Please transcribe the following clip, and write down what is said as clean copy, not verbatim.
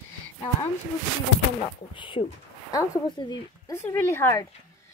Now I'm supposed to be the camera. Oh shoot. I'm supposed to be. This is really hard.